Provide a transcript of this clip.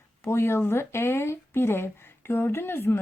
Boyalı ev, bir ev. Gördünüz mü?